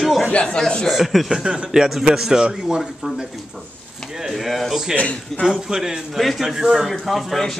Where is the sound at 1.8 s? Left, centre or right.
Centre.